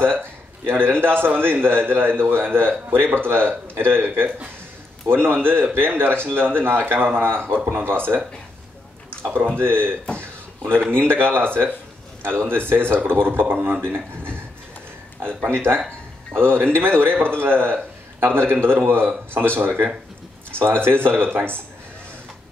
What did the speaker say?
என்னுடைய ரெண்டு ஆசை வந்து இந்த இதில் இந்த ஒரே படத்தில் நிறைவேறிருக்கு. ஒன்று வந்து பிரேம் டைரக்ஷனில் வந்து நான் கேமராமேனாக ஒர்க் பண்ணணுன்ற ஆசை. அப்புறம் வந்து இன்னொரு நீண்ட கால ஆசை, அது வந்து சேது சார் கூட ஒரு படம் பண்ணணும் அப்படின்னு அது பண்ணிட்டேன். அதுவும் ரெண்டுமே ஒரே படத்தில் நடந்திருக்குன்றது ரொம்ப சந்தோஷமாக இருக்குது. ஸோ அதனால் சேது சாருக்கு thanks.